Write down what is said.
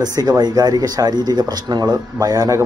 മാനസിക വൈകാരിക ശാരീരിക പ്രശ്നങ്ങൾ ഭയാനകം.